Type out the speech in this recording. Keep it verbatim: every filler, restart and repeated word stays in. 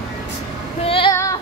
Yeah.